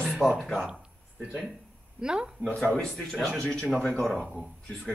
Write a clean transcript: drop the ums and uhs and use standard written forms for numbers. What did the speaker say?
Spotka. Styczeń? No. No cały styczeń się życzy nowego roku. Wszystkiego.